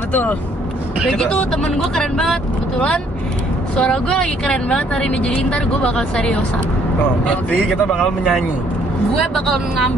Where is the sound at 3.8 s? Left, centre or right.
Centre.